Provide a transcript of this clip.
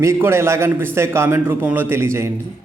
మీకు కూడా ఎలాగనిపిస్తే కామెంట్ రూపంలో తెలియజేయండి.